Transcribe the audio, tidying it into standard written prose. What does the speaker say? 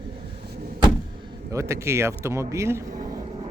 Ось такий автомобіль.